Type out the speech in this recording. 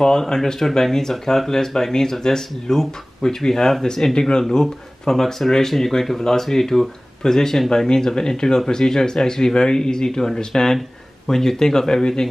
All understood by means of calculus, by means of this loop which we have, this integral loop from acceleration you're going to velocity to position by means of an integral procedure. It's actually very easy to understand when you think of everything.